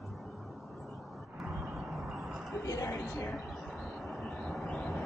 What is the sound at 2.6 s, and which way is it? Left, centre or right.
Speech, left.